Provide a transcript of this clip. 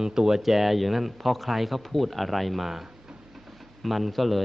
ตัวแจอยู่นั้นพอใครเขาพูดอะไรมา มันก็เลย